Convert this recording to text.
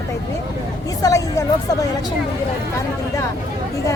ಇದ್ವಿ. ಈ ಸಲ ಈಗ ಲೋಕಸಭಾ ಎಲೆಕ್ಷನ್ ಬಂದಿರೋ ಕಾರಣದಿಂದ ಈಗ.